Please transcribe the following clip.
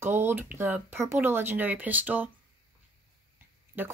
Gold, the purple to legendary pistol, the